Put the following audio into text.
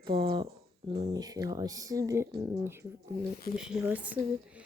Ну, ніфіга собі, ніфіга собі.